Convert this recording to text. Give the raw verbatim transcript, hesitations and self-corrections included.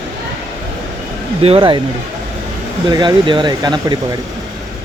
ದೇವರಾಯಿ ನೋಡಿ, ಬೆಳಗಾವಿ ದೇವರಾಯಿ ಖಾನಾಪುರ ಡಿಪೋ ಗಾಡಿ.